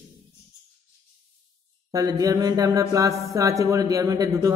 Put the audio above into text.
তাহলে ডিটারমিনেন্ট আমরা প্লাস আছে বলে ডিটারমিনেন্টের দুটো।